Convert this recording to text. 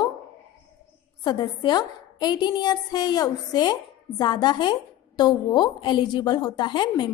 सदस्य 18 इयर्स है या उससे ज़्यादा है तो वो एलिजिबल होता है।